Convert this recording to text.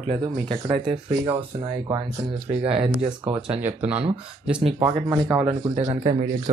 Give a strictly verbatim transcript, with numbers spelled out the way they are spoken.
లేదు, మీకు ఎక్కడైతే ఫ్రీగా వస్తున్నాయి కాయిన్స్ మీరు ఫ్రీగా ఎర్న్ చేసుకోవచ్చు అని చెప్తున్నాను. జస్ట్ మీకు పాకెట్ మనీ కావాలనుకుంటే కనుక ఇమీడియట్గా.